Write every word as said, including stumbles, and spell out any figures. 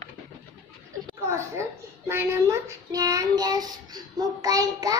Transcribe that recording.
కోసం మనము మ్యాంగోస్ ముక్కలుగా.